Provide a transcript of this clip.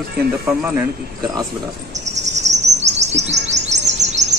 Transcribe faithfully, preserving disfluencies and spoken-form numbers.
इसके अंदर permanent grass लगा दें, ठीक है।